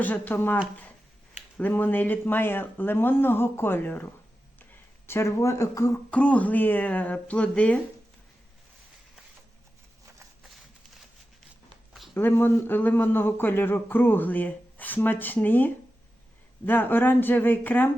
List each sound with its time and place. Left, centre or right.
0.0 s speech: left
5.0 s speech: left
6.1 s speech: centre
12.1 s speech: left